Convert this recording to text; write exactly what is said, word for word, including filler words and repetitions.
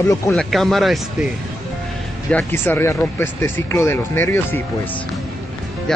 Hablo con la cámara, este, ya quizá ya rompe este ciclo de los nervios y pues ya.